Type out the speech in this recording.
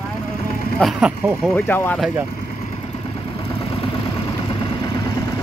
អូចប់អត់ហើយចុះ។